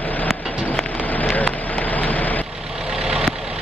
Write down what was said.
There.